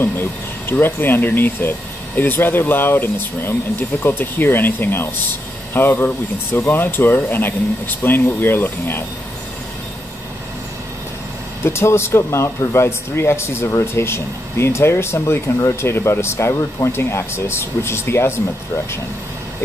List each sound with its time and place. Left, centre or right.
0.0 s speech: left
11.6 s speech: left